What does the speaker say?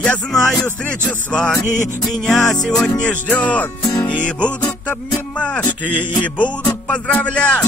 Я знаю, встречу с вами меня сегодня ждет. И будут обнимашки, и будут поздравлять.